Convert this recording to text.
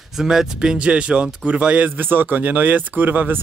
Z 1,50 m, kurwa, jest wysoko, nie no jest kurwa wysoko.